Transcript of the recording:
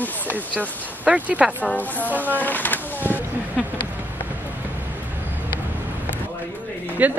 It's just 30 pesos. Good,